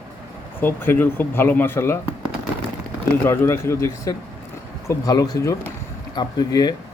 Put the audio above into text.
খুব খেজুর খুব ভালো মাশাআল্লাহ। কিন্তু ঝরঝরা খেজুর দেখেছেন, খুব ভালো খেজুর। আপনি গিয়ে।